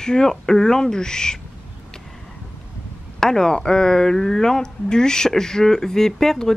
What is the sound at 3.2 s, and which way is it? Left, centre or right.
Speech, centre.